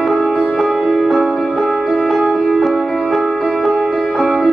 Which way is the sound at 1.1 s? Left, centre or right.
Centre.